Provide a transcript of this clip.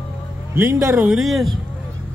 Linda Rodríguez.